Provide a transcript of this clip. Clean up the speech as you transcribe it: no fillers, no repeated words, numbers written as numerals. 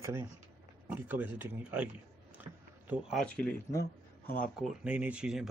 करें कि कब ऐसी टेक्निक आएगी। तो आज के लिए इतना। हम आपको नई नई चीज़ें।